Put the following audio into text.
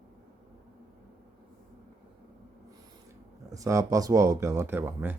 အစား password ကိုပြန်သွားထည့်ပါမယ်။